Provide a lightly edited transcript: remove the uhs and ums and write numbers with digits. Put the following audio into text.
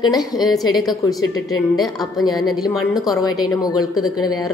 ചെടിയൊക്കെ കുഴിച്ചിട്ടിട്ടുണ്ട്. അപ്പോൾ ഞാനതിൽ മണ്ണ് കുറവായിട്ട് അതിന്റെ മുകൾക്ക് നിൽക്കണ വേറെ.